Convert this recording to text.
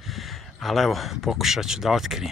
Ali evo, pokušat ću da otkrijem.